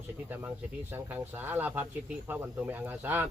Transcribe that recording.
สิทธิธัมมังสิทธิสังฆังสารพัดสิทธิพระวันตุเมอังอาสา